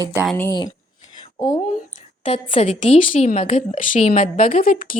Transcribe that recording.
ಇದ್ದಾನೆ. ಓಂ ತತ್ಸದಿತಿ ಶ್ರೀಮದ್ಭಗವದ್ಗೀತಾ.